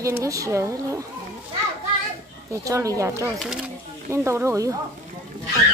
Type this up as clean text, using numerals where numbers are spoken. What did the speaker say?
Dân đứa sửa hết nữa. Thì cho lùi giả cho xí nên đâu rồi.